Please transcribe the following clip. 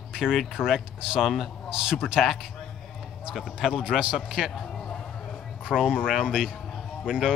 Period correct Sun SuperTac. It's got the pedal dress up kit, chrome around the windows.